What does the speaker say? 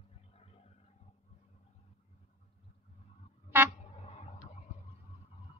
(no speech)